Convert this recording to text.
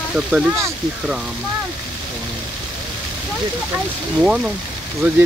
Католический храм. Вон он, за.